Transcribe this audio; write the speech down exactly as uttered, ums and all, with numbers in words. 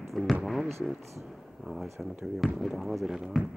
Wunderbar bis jetzt. Ah, ist ja natürlich auch ein alter Hase, der da.